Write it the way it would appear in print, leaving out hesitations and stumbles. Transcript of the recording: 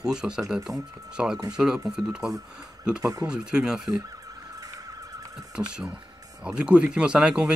Sur la salle d'attente, on sort la console, hop, on fait 2-3 courses, vite fait, bien fait. Attention. Alors du coup, effectivement, ça a l'inconvénient.